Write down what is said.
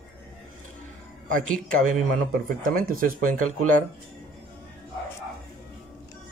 Aquí cabe mi mano perfectamente. Ustedes pueden calcular.